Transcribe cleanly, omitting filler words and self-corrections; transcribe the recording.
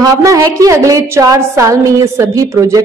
संभावना है कि अगले 4 साल में ये सभी प्रोजेक्ट।